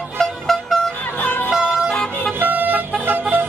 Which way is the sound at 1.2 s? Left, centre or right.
Left.